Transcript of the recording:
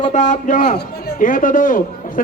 దేవతాభ్యో ఏతదు.